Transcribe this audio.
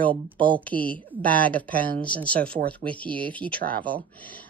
Bulky bag of pens and so forth with you if you travel.